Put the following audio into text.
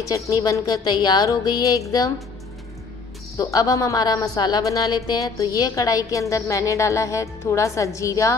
चटनी बनकर तैयार हो गई है एकदम। तो अब हम हमारा मसाला बना लेते हैं। तो ये कढ़ाई के अंदर मैंने डाला है थोड़ा सा जीरा।